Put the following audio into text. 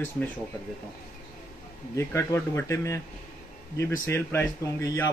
इसमें शो कर देता हूँ। ये कटवर्क दुपट्टे में है, ये भी सेल प्राइस पे होंगे। ये।